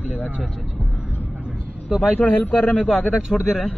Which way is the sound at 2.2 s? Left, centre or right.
Left.